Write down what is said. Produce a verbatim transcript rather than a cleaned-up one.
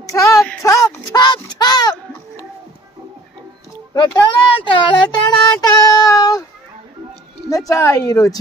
छाप छाप छाप छाप। टाढा टाढा टाढा टाढा। नचाइरो।